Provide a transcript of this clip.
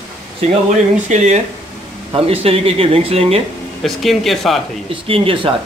सिंगापुरी विंग्स के लिए हम इस तरीके के विंग्स लेंगे, स्किन के साथ है ये। स्किन के साथ।